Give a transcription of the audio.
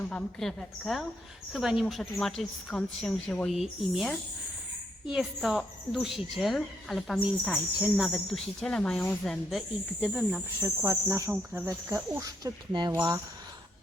Wam krewetkę. Chyba nie muszę tłumaczyć, skąd się wzięło jej imię. Jest to dusiciel, ale pamiętajcie, nawet dusiciele mają zęby i gdybym na przykład naszą krewetkę uszczypnęła